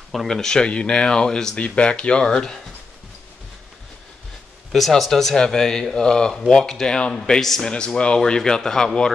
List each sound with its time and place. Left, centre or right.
0.3 s speech: centre
1.6 s speech: left
4.7 s speech: centre
7.7 s speech: centre